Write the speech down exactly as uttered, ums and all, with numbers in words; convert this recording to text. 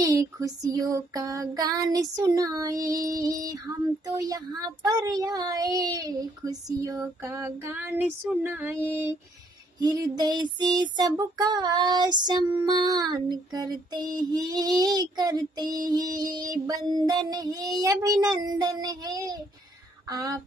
खुशियों का गान सुनाए। हम तो यहाँ पर आए, खुशियों का गान सुनाए। हृदय से सबका सम्मान करते हैं, करते हैं। वंदन है, अभिनंदन है। आप।